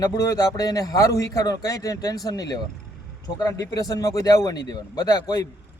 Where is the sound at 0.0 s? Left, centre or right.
Left.